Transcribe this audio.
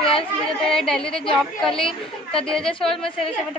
Years ମୁଁ ଯେତେବେଳେ ଡେଲିରେ job କଲି, ତ 2016 ମସିହାରେ ସେ ମୋତେ।